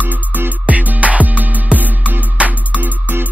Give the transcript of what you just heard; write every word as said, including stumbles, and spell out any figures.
(no speech)